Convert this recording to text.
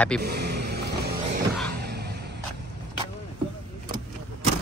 Happy.